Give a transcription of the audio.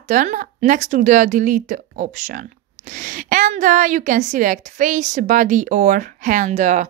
Button next to the delete option. And you can select face, body or hand.